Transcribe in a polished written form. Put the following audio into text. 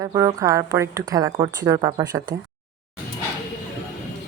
তারপর ও খাওয়ার পর একটু খেলা করছিল ওর পাপার সাথে।